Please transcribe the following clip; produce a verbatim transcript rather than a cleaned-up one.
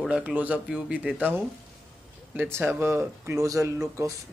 थोड़ा close up view भी देता हूँ। Let's have a closer look of.